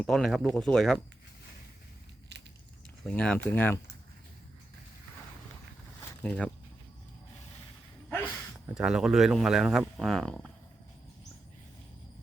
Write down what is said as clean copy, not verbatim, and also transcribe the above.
ต้นเลยครับ ลูกเขาสวยครับ สวยงามสวยงาม นี่ครับ อาจารย์เราก็เลื้อยลงมาแล้วนะครับอ้าว